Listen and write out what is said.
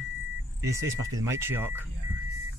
This must be the matriarch. Yeah.